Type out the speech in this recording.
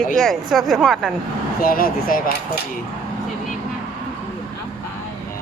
เอ้ยส่วนสิฮอดนั่น เสื้อเราสิใส่ผักพอดี เส้นเล็กมากเอาไป